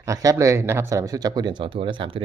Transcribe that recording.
แคปเลยนะครับสำหรับชุดจับคู่เด่น 2 ตัวและ 3 ตัว